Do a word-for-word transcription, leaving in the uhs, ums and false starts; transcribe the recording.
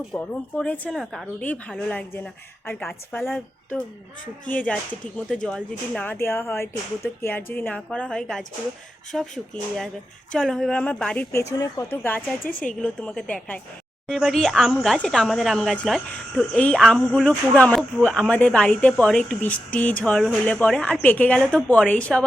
গরম পড়েছে না, কারোরই ভালো লাগছে না। আর গাছপালা তো শুকিয়ে যাচ্ছে, ঠিকমতো জল যদি না দেওয়া হয়, ঠিকমতো কেয়ার যদি না করা হয়, গাছগুলো সব শুকিয়ে যাবে। চলো এবার আমার বাড়ির পেছনে কত গাছ আছে সেইগুলো তোমাকে দেখায়। বাড়ি আম গাছ, এটা আমাদের আম গাছ নয়। তো এই আমগুলো পুরো আমার আমাদের বাড়িতে পরে একটু বৃষ্টি ঝড় হলে পরে, আর পেকে গেলে তো পরেই সব।